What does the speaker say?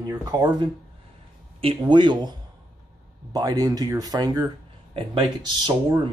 You're carving, it will bite into your finger and make it sore.